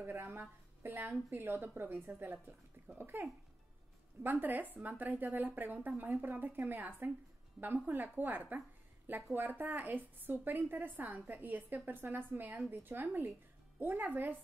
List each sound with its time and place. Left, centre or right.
0.0 s a woman's voice: right